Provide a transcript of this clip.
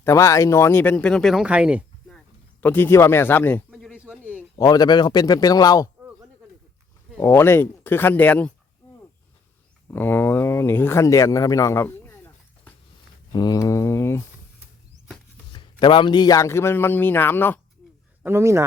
แต่ว่าไอ้นอนนี่เป็นของใครนี่ ต้นที่ว่าแม่ซับนี่ มันอยู่ในสวนเอง อ๋อจะเป็นของเรา เออก็นี่ก็นี่ อ๋อนี่คือขั้นแดน อืม อ๋อนี่คือขั้นแดนนะครับพี่น้องครับ ยังไงล่ะ อืมแต่ว่ามันดีอย่างคือมันมีหนามเนาะมันมีหนาม